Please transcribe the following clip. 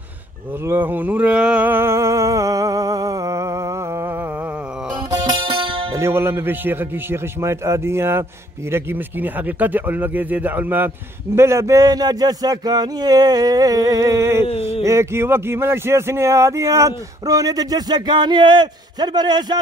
Wallahu nûra. Belê wella min vê şêxekî şêx şmayet adiye pîrekî miskînî heqîqetê ulmekê zêde ulme bile bêne cesekaniyê êkî wekî melek şêsinê adiye ronê di cesekaniyê ser berê.